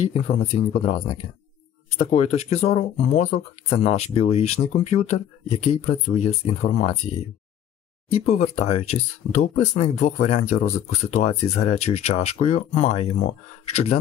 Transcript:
Інформаційні подразники. З такої точки зору, мозок – це наш біологічний комп'ютер, який працює з інформацією. І повертаючись до описаних двох варіантів розвитку ситуації з гарячою чашкою, маємо, що для